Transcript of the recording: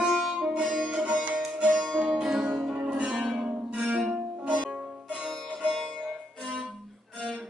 (no speech)